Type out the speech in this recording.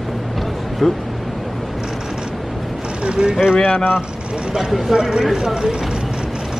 Hey, Rihanna. Welcome back to the city.